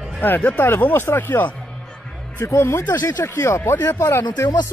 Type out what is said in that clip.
É, detalhe, eu vou mostrar aqui, ó. Ficou muita gente aqui, ó. Pode reparar, não tem uma